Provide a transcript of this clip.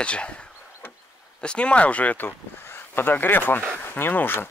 Же. Да снимай уже эту подогрев, он не нужен.